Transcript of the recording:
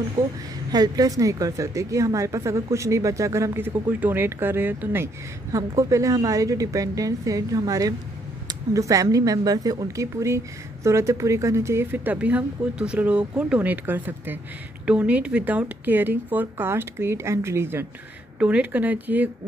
उनको हेल्पलेस नहीं कर सकते कि हमारे पास अगर कुछ नहीं बचा, अगर हम किसी को कुछ डोनेट कर रहे हैं तो नहीं, हमको पहले हमारे जो डिपेंडेंट्स हैं, जो हमारे जो फैमिली मेम्बर्स हैं, उनकी पूरी ज़रूरतें पूरी करनी चाहिए, फिर तभी हम कुछ दूसरे लोगों को डोनेट कर सकते हैं। Donate without caring for caste, creed and religion. Donate करना चाहिए।